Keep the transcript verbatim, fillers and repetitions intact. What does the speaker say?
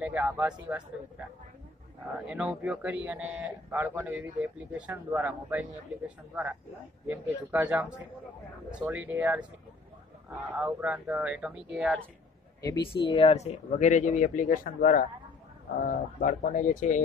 એટલે કે આભાસી વાસ્તવિકતા, એનો ઉપયોગ કરી અને બાળકોને વિવિધ એપ્લિકેશન દ્વારા, મોબાઈલની એપ્લિકેશન દ્વારા, જેમ કે ઝુકાજામ છે, સોલિડ એઆર છે, આ ઉપરાંત એટોમિક એઆર છે, એબીસી એઆર છે વગેરે જેવી એપ્લિકેશન દ્વારા બાળકોને જે છે.